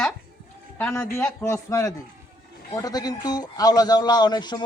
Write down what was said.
টানা দিয়ে ক্রস মারা দিই, ওটাতে কিন্তু আওলা জাওলা অনেক সময়।